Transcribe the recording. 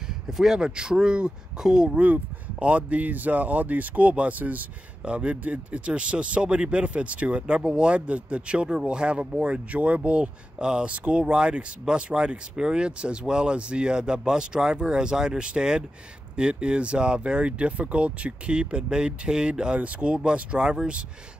If we have a true cool roof on these school buses, there's so many benefits to it. Number one, the children will have a more enjoyable school ride, bus ride experience, as well as the bus driver. As I understand, it is very difficult to keep and maintain school bus drivers.